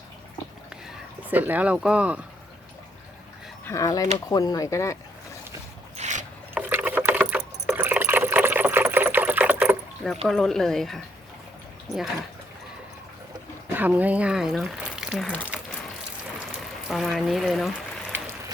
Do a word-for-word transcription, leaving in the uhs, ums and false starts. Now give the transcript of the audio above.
เสร็จแล้วเราก็ หาอะไรมาคนหน่อยก็ได้ แล้วก็ลดเลยค่ะ เนี่ยค่ะ ทำง่ายๆเนาะเนี่ยค่ะ ประมาณนี้เลยเนาะ